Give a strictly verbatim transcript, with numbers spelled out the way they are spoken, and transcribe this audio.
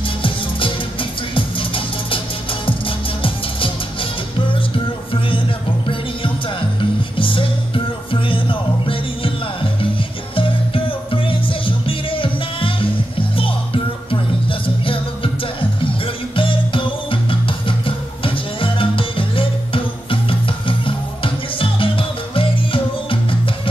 It's okay to be free. Your first girlfriend ever ready on time. Your second girlfriend already in line. Your third girlfriend says she'll be there at nine. Four girlfriends, that's a hell of a time. Girl, you better go. Let your head out, baby, let it go. You saw them on the radio.